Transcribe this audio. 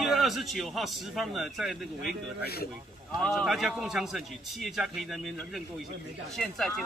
1月29号十方呢，在那个维格，台中维格，大家共襄盛举，企业家可以在那边认购一些。现在就。